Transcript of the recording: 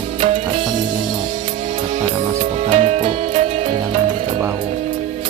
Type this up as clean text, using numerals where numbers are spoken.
At pamilya nyo. At para masuportahan niyo po, kailangan magtrabaho.